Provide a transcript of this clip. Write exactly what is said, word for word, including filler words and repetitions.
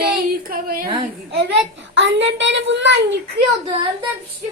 Yıkamaya. Ha, Evet, annem beni bundan yıkıyordu. Hem de bir şey.